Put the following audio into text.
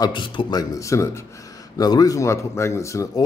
I've just put magnets in it. Now, the reason why I put magnets in it